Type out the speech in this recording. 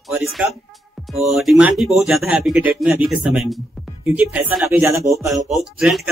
और इसका डिमांड भी बहुत ज्यादा है अभी के डेट में, अभी के समय में, क्योंकि फैशन अभी ज्यादा बहुत बहुत ट्रेंड।